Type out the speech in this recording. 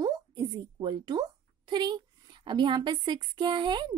is equal to 3। अब यहाँ पर 6 क्या है?